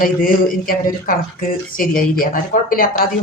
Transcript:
ഇത് എനിക്കങ്ങനെ ഒരു കണക്ക് ശരിയായില്ല. എന്നാലും കുഴപ്പമില്ല, അത്ര അധികം.